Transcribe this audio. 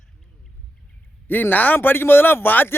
நான் படிக்கும்போதெல்லாம் வாத்தியார்.